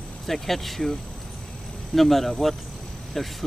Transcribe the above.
They catch you, no matter what, they shoot.